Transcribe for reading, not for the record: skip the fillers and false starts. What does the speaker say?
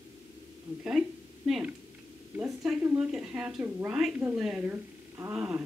Okay, now let's take a look at how to write the letter I.